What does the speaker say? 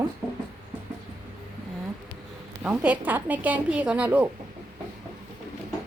นะ น้องเพชรครับไม่แกล้งพี่เขานะลูก